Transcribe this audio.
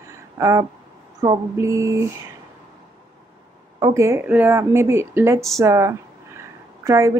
Probably, okay, maybe let's try with